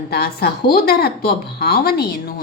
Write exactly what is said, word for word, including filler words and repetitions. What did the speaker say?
ಸಹೋದರತ್ವ ಭಾವನೆಯನ್ನು.